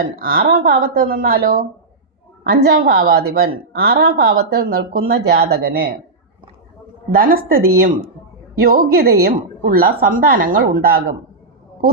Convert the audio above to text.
ആറാം ഭാവത്തിൽ നിന്നാലോ? അഞ്ചാം ഭാവാധിപൻ ആറാം ഭാവത്തിൽ നിൽക്കുന്ന ജാതകന് ധനസ്ഥിതിയും യോഗ്യതയും ഉള്ള സന്താനങ്ങൾ ഉണ്ടാകും.